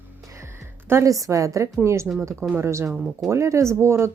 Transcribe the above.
Далі светрик в ніжному такому рожевому кольорі з воротом.